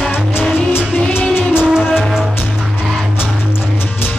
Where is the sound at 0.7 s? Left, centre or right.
Left.